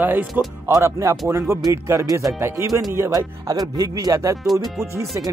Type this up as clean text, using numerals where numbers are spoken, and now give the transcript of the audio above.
है इसको और अपने अपोनेंट को बीट कर भी सकता है। इवन ये भाई अगर भीग भी जाता है तो भी कुछ ही सेकंड।